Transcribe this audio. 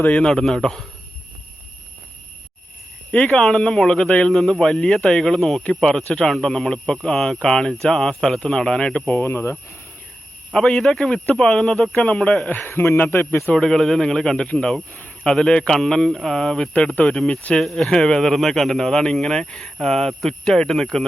തൈ നടുന്നത് കേട്ടോ. ഈ കാണുന്ന മുളക് തൈയിൽ നിന്ന് വലിയ തൈകൾ നോക്കി പറിച്ചിട്ടാണ് കേട്ടോ നമ്മളിപ്പോൾ കാണിച്ച ആ സ്ഥലത്ത് നടാനായിട്ട് പോകുന്നത്. അപ്പോൾ ഇതൊക്കെ വിത്ത് പാകുന്നതൊക്കെ നമ്മുടെ മുന്നത്തെ എപ്പിസോഡുകളിൽ നിങ്ങൾ കണ്ടിട്ടുണ്ടാവും. അതിൽ കണ്ണൻ വിത്തെടുത്ത് ഒരുമിച്ച് വെതറുന്ന കണ്ടിട്ടുണ്ടാവും. അതാണ് ഇങ്ങനെ തുറ്റായിട്ട് നിൽക്കുന്നത്.